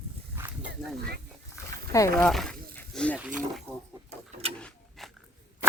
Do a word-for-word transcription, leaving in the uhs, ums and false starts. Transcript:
นั่น ใช่บ่ แม่นี่โค